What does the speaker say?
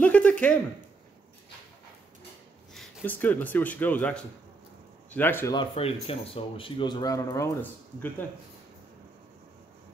Look at the camera. It's good. Let's see where she goes, actually. She's actually a lot afraid of the kennel, so when she goes around on her own, it's a good thing.